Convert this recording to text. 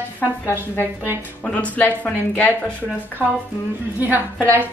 Die Pfandflaschen wegbringen und uns vielleicht von dem Geld was Schönes kaufen. Ja. Vielleicht.